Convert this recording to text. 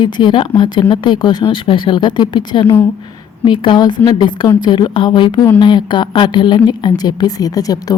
ఈ చీర మా చిన్నత్తయ్య కోసం స్పెషల్గా తెప్పించాను. మీకు కావాల్సిన డిస్కౌంట్ చీరలు ఆ వైపు ఉన్నాయక్క, అటు వెళ్ళండి అని చెప్పి సీత చెప్తూ.